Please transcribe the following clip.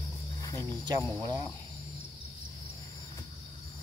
ไม่มีเจ้าหมูแล้ว